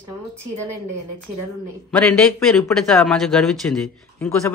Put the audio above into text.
చీరలు ఎండేయాలి, చీరలు ఉన్నాయి. మరి ఎండేయకపోయారు, ఇప్పుడే మంచిగా గడివిచ్చింది. ఇంకోసేపు.